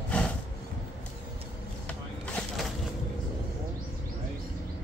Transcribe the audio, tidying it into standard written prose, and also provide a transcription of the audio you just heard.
Finally shot like this oval, right?